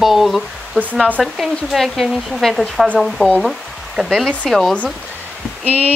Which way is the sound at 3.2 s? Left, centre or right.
Left.